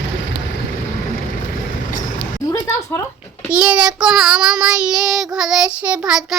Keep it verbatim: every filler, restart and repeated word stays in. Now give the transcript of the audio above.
দূরে যাও, সরো। ইয়ে দেখো, আমার মা ইয়ে ঘরে এসে ভাত।